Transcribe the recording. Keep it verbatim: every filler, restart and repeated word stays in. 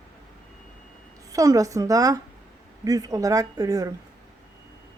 Sonrasında düz olarak örüyorum.